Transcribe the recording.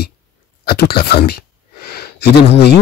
À toute la famille. إذن هو.